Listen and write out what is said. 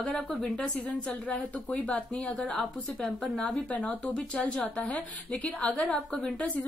अगर आपका winter season चल रहा है तो कोई बात नहीं, अगर आप उसे पैम्पर ना भी पहनाओ तो भी चल जाता है, लेकिन अगर आपका विंटर सीजन